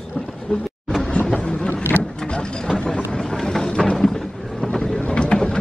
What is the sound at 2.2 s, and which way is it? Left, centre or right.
Mechanisms, left.